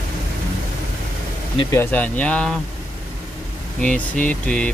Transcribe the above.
Ini biasanya ngisi di